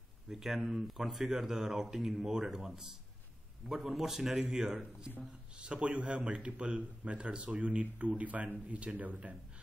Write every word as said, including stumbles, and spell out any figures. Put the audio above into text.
We can configure the routing in more advanced. But one more scenario here, suppose you have multiple methods, so you need to define each and every time.